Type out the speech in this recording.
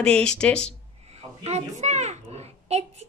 Değiştir. Ata.